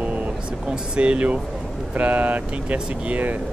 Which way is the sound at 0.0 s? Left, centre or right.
Right.